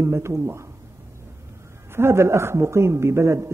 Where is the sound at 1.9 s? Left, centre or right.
Right.